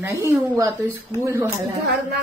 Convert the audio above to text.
नहीं हुआ तो स्कूल वाला।